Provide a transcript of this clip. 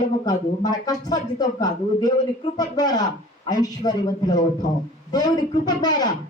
కాదు, మన కష్టార్జితం కాదు, దేవుని కృప ద్వారా ఐశ్వర్యవంతులు అవుతాం. దేవుని కృప ద్వారా.